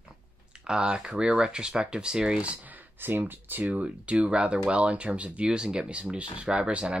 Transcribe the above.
Career retrospective series seemed to do rather well in terms of views and get me some new subscribers, and